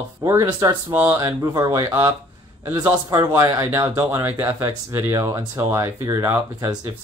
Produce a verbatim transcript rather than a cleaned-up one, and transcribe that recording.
We're gonna start small and move our way up. And it's also part of why I now don't wanna make the F X video until I figure it out, because if